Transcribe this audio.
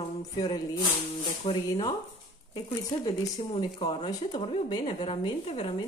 Un fiorellino, un decorino, e qui c'è il bellissimo unicorno. Hai scelto proprio bene, veramente, veramente.